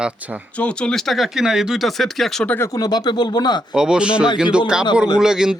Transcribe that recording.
44 টাকা কিনা এই দুইটা সেট কি 100 টাকা কোনো বাপে বলবো না? অবশ্যই, কিন্তু কাপড়গুলো কিন্তু।